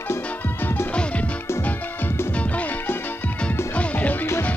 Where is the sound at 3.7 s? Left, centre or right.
Left.